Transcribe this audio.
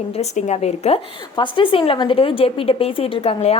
இன்ட்ரெஸ்டிங்காகவே இருக்குது. ஃபஸ்ட்டு சீனில் வந்துட்டு ஜேபிகிட்ட பேசிகிட்டு இருக்காங்க இல்லையா,